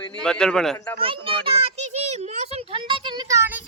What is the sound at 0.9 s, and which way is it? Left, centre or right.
Speech, right.